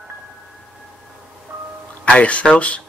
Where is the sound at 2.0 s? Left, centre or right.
Left.